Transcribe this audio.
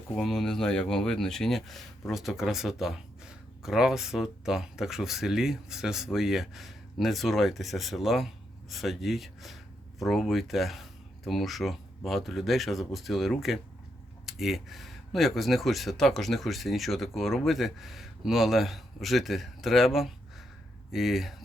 Вам, ну, не знаю, як вам видно чи ні, просто красота. Красота. Так що в селі все своє. Не цурайтеся села, садіть, пробуйте, тому що багато людей ще запустили руки. І, ну, якось не хочеться, також не хочеться нічого такого робити. Ну, але жити треба. І